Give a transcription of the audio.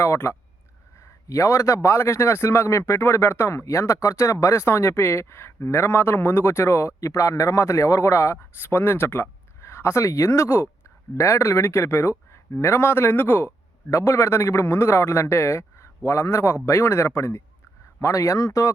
రావట్లా. ఎవరైతే బాలకృష్ణ గారి సినిమాకి మేము పెట్టుబడి పెడతాం, ఎంత ఖర్చు అయినా భరిస్తామని చెప్పి నిర్మాతలు ముందుకు వచ్చారో ఇప్పుడు ఆ నిర్మాతలు ఎవరు కూడా స్పందించట్లా. అసలు ఎందుకు డైరెక్టర్లు వెనక్కి వెళ్ళిపోయారు, నిర్మాతలు ఎందుకు డబ్బులు పెడతానికి ఇప్పుడు ముందుకు రావట్లేదంటే వాళ్ళందరికీ ఒక భయం అనేది ఏర్పడింది. మనం ఎంతో